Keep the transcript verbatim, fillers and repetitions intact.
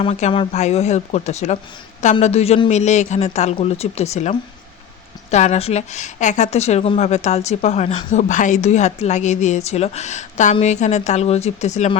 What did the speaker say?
আমাকে আমার ভাইও হেল্প করতেছিল। তো আমরা দুইজন মিলে এখানে তালগুলো চিপতেছিলাম। তার আসলে এক হাতে সেরকমভাবে তাল চিপা হয় না, তো ভাই দুই হাত লাগিয়ে দিয়েছিল। তো আমি এখানে তালগুলো চিপতেছিলাম।